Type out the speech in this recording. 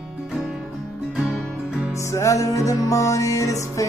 Saturday morning is.